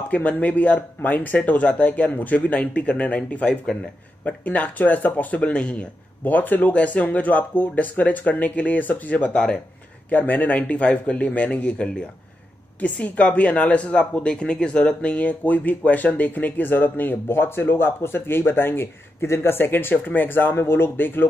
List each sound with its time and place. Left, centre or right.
0.1 s speech: left
10.0 s speech: left